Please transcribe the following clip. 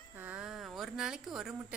ஒரு நாளைக்கு ஒரு முட்டை.